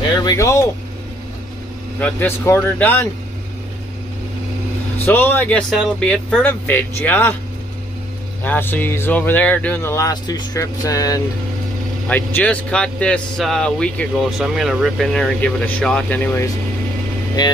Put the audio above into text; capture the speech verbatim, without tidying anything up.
There we go. Got this quarter done. So I guess that'll be it for the video. Ashley's over there doing the last two strips, and I just cut this uh, a week ago, so I'm gonna rip in there and give it a shot anyways. And